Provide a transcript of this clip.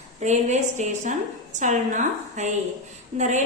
Railway station Chalna high. இந்த.